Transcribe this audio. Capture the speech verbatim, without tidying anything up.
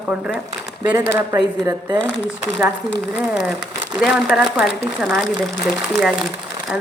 ಹಾಕೊಂಡ್ರೆ ಬೇರೆ ಥರ ಪ್ರೈಸ್ ಇರುತ್ತೆ. ಇಷ್ಟು ಜಾಸ್ತಿ ಇದ್ದರೆ ಇದೇ ಒಂಥರ ಕ್ವಾಲಿಟಿ ಚೆನ್ನಾಗಿದೆ ಗಟ್ಟಿಯಾಗಿ.